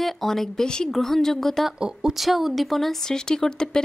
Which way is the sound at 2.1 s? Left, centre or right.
Centre.